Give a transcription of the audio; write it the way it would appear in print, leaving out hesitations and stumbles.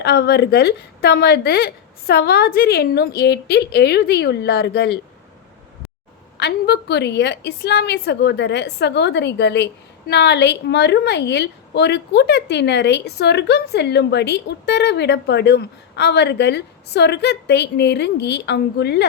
அவர்கள் தமது சவாஜிர் என்னும் ஏட்டில் எழுதியுள்ளார்கள். அன்புக்குரிய இஸ்லாமிய சகோதர சகோதரிகளே, நாளை மறுமையில் ஒரு கூட்டத்தினரை சொர்க்கம் செல்லும்படி உத்தரவிடப்படும். அவர்கள் சொர்க்கத்தை நெருங்கி அங்குள்ள